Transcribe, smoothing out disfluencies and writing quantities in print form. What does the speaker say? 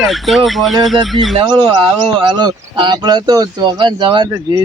તો બોલ્યો તો નવરો આવો હાલો, આપડે તો ચોકન જવાનું.